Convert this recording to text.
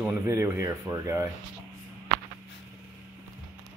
Doing a video here for a guy.